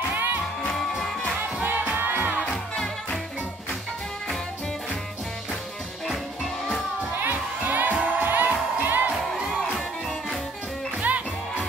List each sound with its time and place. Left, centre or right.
0.1 s music: right
0.7 s music: centre
1.6 s music: right
7.0 s music: right
11.0 s music: right